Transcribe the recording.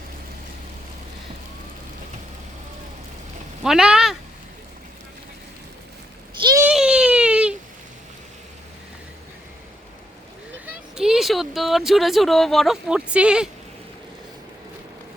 মনা, কি সুন্দর ঝুড়ো ঝুড়ো বরফ পড়ছে।